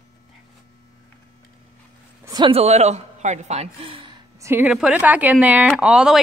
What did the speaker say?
This one's a little hard to find. So you're gonna put it back in there all the way.